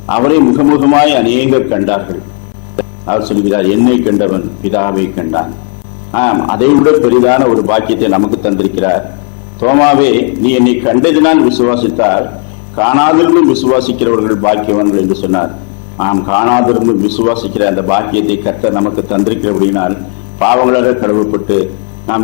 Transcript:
அவரை முகமுகமாய் அநேகர் கண்டார்கள். அவர் சொல்கிறார், என்னை கண்டவன் பிதாவை கண்டான். ஆம், அதை விட பெரிதான ஒரு பாக்கியத்தை நமக்கு தந்திருக்கிறார். தோமாவே, நீ என்னை கண்டதினால் விசுவாசித்தால் காணாதிருந்தும் விசுவாசிக்கிறவர்கள் பாக்கியவான்கள் என்று சொன்னார். ஆம், காணாதிருந்தும் விசுவாசிக்கிற அந்த பாக்கியத்தை கர்த்தர் நமக்கு தந்திருக்கிறபடியினால் பாவங்களாக கழுவப்பட்டு நாம்.